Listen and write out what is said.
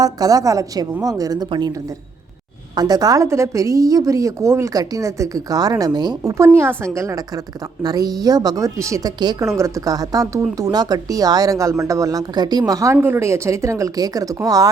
கதா காலக்ஷேபமும் அங்கே இருந்து பண்ணிட்டு இருந்தார். அந்த காலத்தில் பெரிய பெரிய கோவில் கட்டினத்துக்கு காரணமே உபன்யாசங்கள் நடக்கிறதுக்கு தான். நிறைய பகவத் விஷயத்தை கேட்கணுங்கிறதுக்காகத்தான் தூண் தூணாக கட்டி ஆயிரங்கால் மண்டபம்லாம் கட்டி மகான்களுடைய சரித்திரங்கள் கேட்கறதுக்கும்.